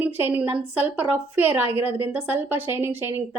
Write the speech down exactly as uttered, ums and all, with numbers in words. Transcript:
Shining, ನಂದು ಸ್ವಲ್ಪ rough hair ಆಗಿರೋದ್ರಿಂದ ಸ್ವಲ್ಪ ಶೈನಿಂಗ್ ಶೈನಿಂಗ್.